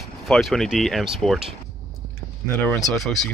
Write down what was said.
520d M Sport. Now that we're inside, folks, you can